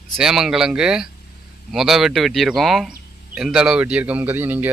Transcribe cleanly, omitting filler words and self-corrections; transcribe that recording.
சேமங்கிழங்கு முத வெட்டு வெட்டியிருக்கோம். எந்த அளவு வெட்டியிருக்கோங்கிறதையும் நீங்கள்